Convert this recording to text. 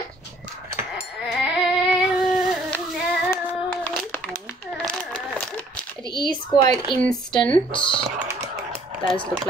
It is quite instant. It does look